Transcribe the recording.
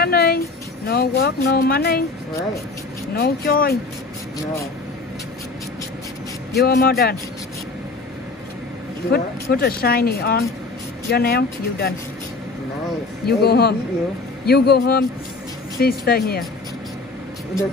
Money, no work, no money. Right. No joy. No. You almost done. Put a shiny on your nail. You done. Nice. You go home. You go home. Sister here.